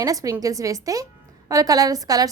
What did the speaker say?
Sprinkles వేస్తే వాళ్ళు colours.